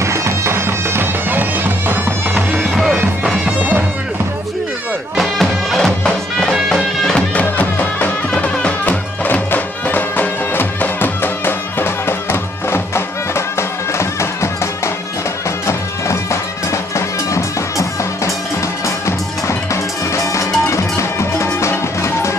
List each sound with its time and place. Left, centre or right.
0.0 s bagpipes: right
2.7 s music: centre
5.1 s bagpipes: centre
6.5 s music: centre
7.4 s music: left